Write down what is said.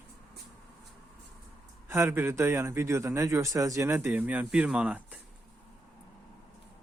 Hər biri də, yəni videoda nə görsəniz yenə deyim, yəni 1 manatdır.